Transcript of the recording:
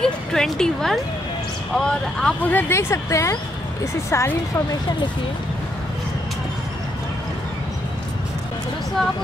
21 और आप उधर देख सकते हैं, इसी सारी इंफॉर्मेशन लिखी है। दोस्तों आप।